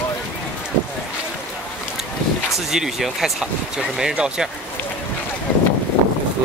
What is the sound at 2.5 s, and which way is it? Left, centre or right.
Speech, centre.